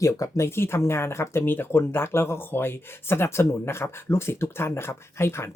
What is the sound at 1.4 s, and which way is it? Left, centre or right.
Speech, left.